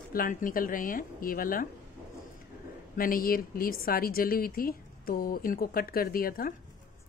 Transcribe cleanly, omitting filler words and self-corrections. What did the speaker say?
Plant निकल रहे हैं। ये वाला मैंने ये लीव्स सारी जली हुई थी तो इनको कट कर दिया था।